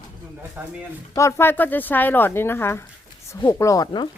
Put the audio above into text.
นั่นแหละสายเมน หลอดไฟก็จะใช้หลอดนี้นะคะ6หลอดเนาะ